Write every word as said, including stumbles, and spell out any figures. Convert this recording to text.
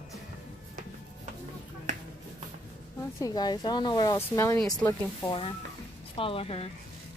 Let's see, guys. I don't know what else Melanie is looking for. Let's follow her.